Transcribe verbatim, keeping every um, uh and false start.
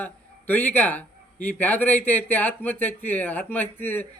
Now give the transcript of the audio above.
తొయ్యక ఈ పేద రైతు అయితే ఆత్మహత్య ఆత్మహత్య.